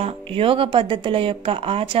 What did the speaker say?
యోగ పద్ధతుల యొక్క ఆచార.